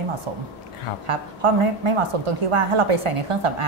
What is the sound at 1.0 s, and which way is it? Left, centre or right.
A woman's voice, right.